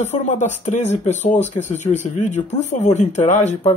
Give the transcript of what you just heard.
Se for uma das 13 pessoas que assistiu esse vídeo, por favor interage para